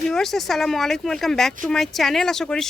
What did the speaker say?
Viewers, আসসালামু আলাইকুম, welcome back to my channel. আশা করি